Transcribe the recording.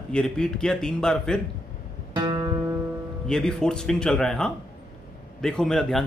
ये रिपीट किया 3 बार। फिर ये भी फोर्थ स्ट्रिंग चल रहा है। हाँ देखो मेरा ध्यान।